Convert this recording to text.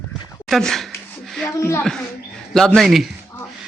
লাভ নাই নি?